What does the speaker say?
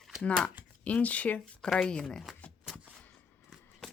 На інші країни.